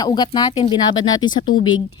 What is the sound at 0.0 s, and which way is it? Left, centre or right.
A woman's voice, centre.